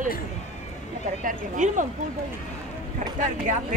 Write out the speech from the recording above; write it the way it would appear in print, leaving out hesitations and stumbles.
கரெக்டா இருக்கு. கரெக்டா இருக்கு.